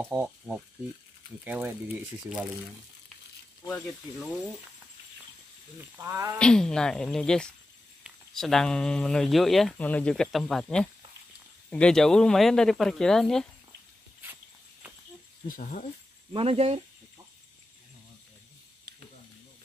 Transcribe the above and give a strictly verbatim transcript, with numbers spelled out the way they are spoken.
Poho ngopi engke we di sisi walungan. Gua gitu tilu. Nah, ini guys sedang menuju ya, menuju ke tempatnya. Agak jauh lumayan dari parkiran ya. Bisa, mana Jair?